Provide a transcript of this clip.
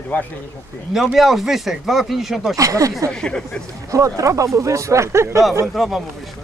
2,65. No miał wysek, 2,58 zapisać. Wątroba mu wyszła. Da, wątroba mu wyszła.